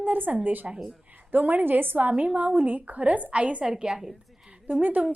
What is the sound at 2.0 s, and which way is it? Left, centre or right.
Speech, right.